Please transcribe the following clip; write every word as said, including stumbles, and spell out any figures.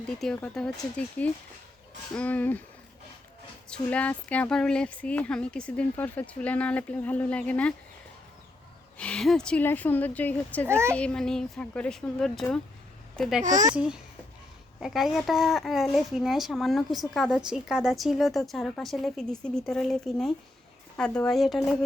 দ্বিতীয় কথা হচ্ছে যে কি, চুলা আজকে আবারও লেপছি আমি। কিছুদিন পর পর চুলা না লেপলে ভালো লাগে না। চুলার সৌন্দর্যই হচ্ছে যে কি মানে ফাঁকঘরের সৌন্দর্য। তো দেখো, একাই এটা লেপি নাই, সামান্য কিছু কাদা কাদা ছিল তো চারপাশে লেপি দিছি, ভিতরে লেপি নাই। আর দোয়াই এটা লেপি।